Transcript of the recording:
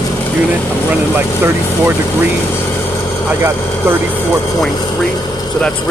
Unit. I'm running like 34 degrees. I got 34.3, so that's